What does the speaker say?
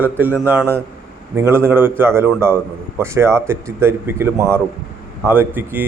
നിന്നാണ് നിങ്ങൾ നിങ്ങളുടെ വ്യക്തി അകലം ഉണ്ടാകുന്നത്. പക്ഷേ ആ തെറ്റിദ്ധരിപ്പിക്കൽ മാറും. ആ വ്യക്തിക്ക്.